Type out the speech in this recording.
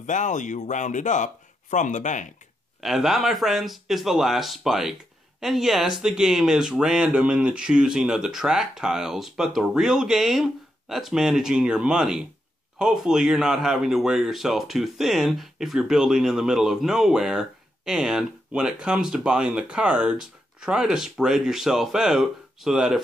Value rounded up from the bank. And that, my friends, is The Last Spike. And yes, the game is random in the choosing of the track tiles, but the real game? That's managing your money. Hopefully you're not having to wear yourself too thin if you're building in the middle of nowhere, and when it comes to buying the cards, try to spread yourself out so that if